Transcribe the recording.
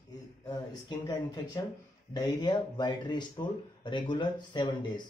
Skin का infection, diarrhoea, watery stool, regular 7 days.